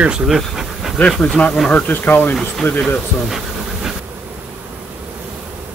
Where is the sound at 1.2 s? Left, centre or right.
Centre.